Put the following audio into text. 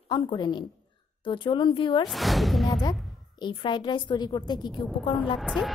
On করে নিন। তো চলুন ভিউয়ার্স, দেখে নেওয়া যাক এই ফ্রাইড রাইস তৈরি করতে কী কী উপকরণ লাগছে।